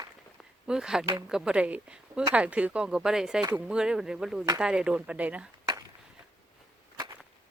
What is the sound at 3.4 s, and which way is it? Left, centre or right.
Speech, centre.